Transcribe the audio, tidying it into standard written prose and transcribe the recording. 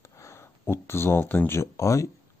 36-oy.